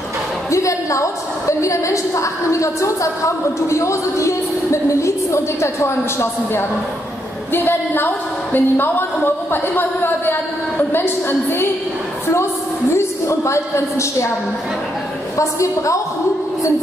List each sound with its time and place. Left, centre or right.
0.5 s a sound: left
1.6 s a woman's voice: left
12.9 s a woman's voice: left
15.3 s a woman's voice: left